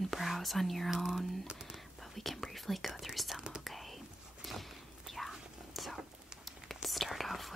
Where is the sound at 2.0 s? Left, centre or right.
Centre.